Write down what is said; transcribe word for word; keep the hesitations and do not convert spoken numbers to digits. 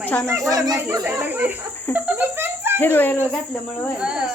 छान असं हिरवं हिरवं घातल्यामुळे होय.